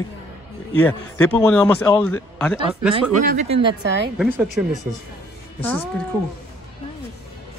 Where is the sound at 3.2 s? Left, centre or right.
Right.